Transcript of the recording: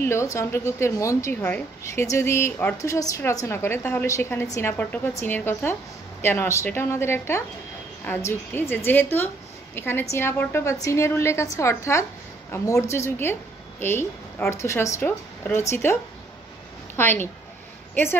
চন্দ্রগুপ্তের মন্ত্রী হয়, সে যদি অর্থশাস্ত্র রচনা করে তাহলে সেখানে চীনাপট্টক বা চীনের কথা কেন আসলো? এটা ওনাদের একটা যুক্তি যে যেহেতু এখানে চীনাপট্ট বা চীনের উল্লেখ আছে, অর্থাৎ মৌর্য যুগে এই অর্থশাস্ত্র রচিত হয়নি। এছাড়া।